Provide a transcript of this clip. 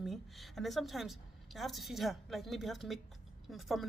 Me. And then sometimes I have to feed her, like maybe I have to make formula.